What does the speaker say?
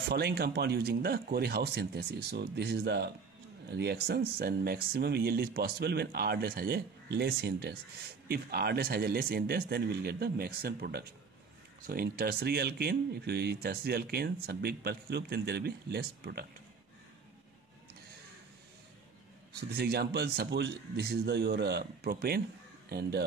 Following compound using the Corey-House synthesis. So this is the reactions, and maximum yield is possible when R dash has a less hindrance. If R dash has a less hindrance, then we will get the maximum product. So in tertiary alkene, if you use tertiary alkene, some big bulky group, then there will be less product. So this example, suppose this is the your propane, and